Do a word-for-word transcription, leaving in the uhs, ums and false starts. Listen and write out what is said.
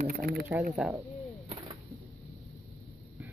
This. I'm gonna try this out.